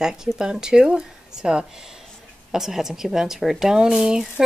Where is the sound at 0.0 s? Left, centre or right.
Centre.